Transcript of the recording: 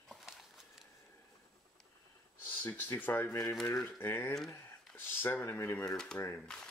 65 millimeters and 70 millimeter frame.